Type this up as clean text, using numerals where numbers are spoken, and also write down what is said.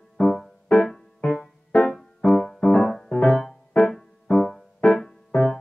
(no speech)